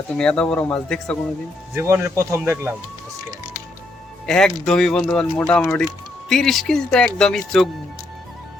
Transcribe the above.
তুমি এত বড় মাছ দেখছো কোনোদিন? জীবনের প্রথম দেখলাম আজকে। একদমই বন্ধুগণ, মোটামুটি 30 কেজি তো একদমই চোখ।